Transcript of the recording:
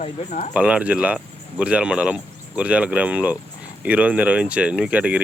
పల్నాడు జిల్లా గురజాల మండలం గురజాల గ్రామంలో ఈరోజు నిర్వహించే న్యూ కేటగిరీ.